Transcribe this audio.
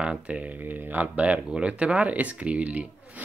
Albergo, quello che ti pare, e scrivi lì.